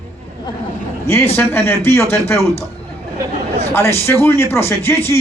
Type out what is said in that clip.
Nie jestem energioterapeutą. Ale szczególnie proszę dzieci.